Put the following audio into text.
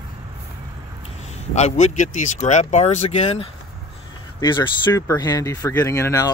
I would get these grab bars again. These are super handy for getting in and out.